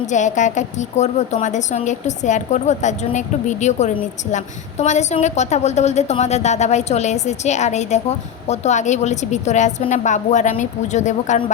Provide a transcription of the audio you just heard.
যে একা একা কী করব, তোমাদের সঙ্গে একটু শেয়ার করব, তার জন্য একটু ভিডিও করে নিচ্ছিলাম। তোমাদের সঙ্গে কথা বলতে বলতে তোমাদের দাদাভাই চলে এসেছে। আর এই দেখো, ও তো আগেই বলেছে ভিতরে আসবে না, বাবু আর আমি পুজো দেবো, কারণ।